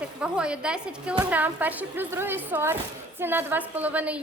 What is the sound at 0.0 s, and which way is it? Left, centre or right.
A woman's voice, centre.